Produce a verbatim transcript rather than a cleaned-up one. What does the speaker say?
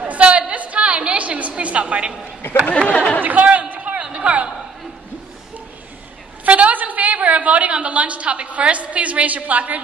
So at this time, nations, please stop fighting. Decorum, decorum, decorum. For those in favor of voting on the lunch topic first, please raise your placard.